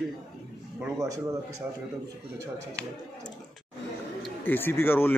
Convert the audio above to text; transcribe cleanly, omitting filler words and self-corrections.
बड़ों का आशीर्वाद आपके साथ रहता है तो सब कुछ अच्छा अच्छा चला। ACP का रोल।